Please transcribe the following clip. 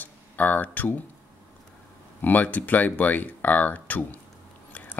R2 multiplied by R2.